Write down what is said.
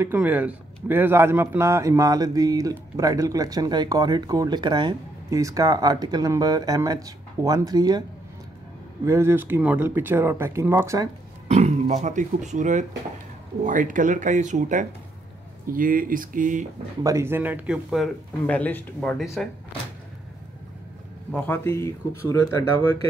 Wears आज हम अपना इमाल अदील ब्राइडल कलेक्शन का एक और हिट कोड लेकर आए हैं। ये इसका article number MH13 है। वेयर्स ये उसकी मॉडल पिक्चर और पैकिंग बॉक्स है। बहुत ही खूबसूरत वाइट कलर का ये सूट है। ये इसकी बरीजे नेट के ऊपर एम्बेलिश्ड बॉडीस है। बहुत ही खूबसूरत अड्डा वर्क है।